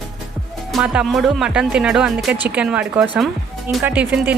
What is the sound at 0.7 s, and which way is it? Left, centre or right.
Speech, centre.